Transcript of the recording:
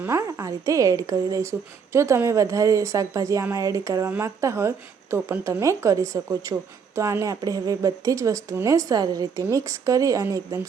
આ રીતે એડ કરી દઈશું. જો તમે વધારે શાકભાજી આમાં એડ કરવા માગતા હોય તો પણ તમે કરી શકો છો. તો આને આપણે હવે બધી જ વસ્તુને સારી રીતે મિક્સ કરી અને એકદમ.